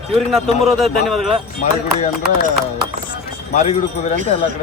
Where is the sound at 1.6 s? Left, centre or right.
Left.